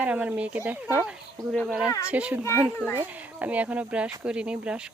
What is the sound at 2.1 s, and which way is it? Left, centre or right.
Speech, centre.